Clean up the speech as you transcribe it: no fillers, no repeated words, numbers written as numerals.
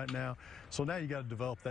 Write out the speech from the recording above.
Now. So now you got to develop that.